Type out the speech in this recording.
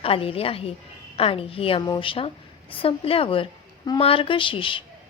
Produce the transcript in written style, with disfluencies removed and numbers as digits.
आलेली आहे आणि ही अमावस्या संपल्यावर मार्गशीर्ष.